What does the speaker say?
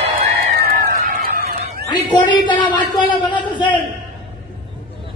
आणि कोणी त्याला वाचवायला बघत असेल.